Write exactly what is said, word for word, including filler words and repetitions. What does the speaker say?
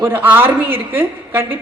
ஒரு ஆர்மி இருக்கு. கண்டிப்பா.